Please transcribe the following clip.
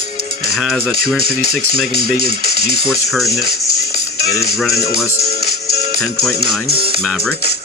It has a 256 meg NVIDIA GeForce card in it. It is running OS 10.9 Maverick.